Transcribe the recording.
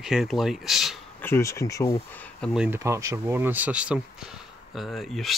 Headlights, cruise control and lane departure warning system. Your